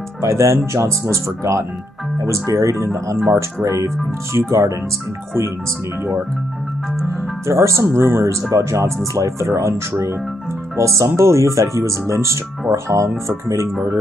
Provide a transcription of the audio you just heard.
By then, Johnson was forgotten and was buried in an unmarked grave in Kew Gardens in Queens, New York. There are some rumors about Johnson's life that are untrue. While some believe that he was lynched or hung for committing murder